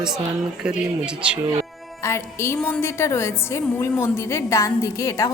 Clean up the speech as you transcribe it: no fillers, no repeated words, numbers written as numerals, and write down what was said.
আর এই মন্দিরটা রয়েছে মূল মন্দিরের ডান দিকে। এটা।